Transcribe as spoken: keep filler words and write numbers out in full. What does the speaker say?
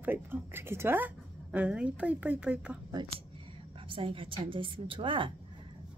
이뻐 이뻐. 그렇게 좋아? 응, 이뻐 이뻐 이뻐 이뻐. 옳지. 밥상에 같이 앉아있으면 좋아.